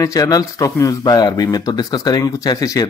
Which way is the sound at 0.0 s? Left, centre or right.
Left.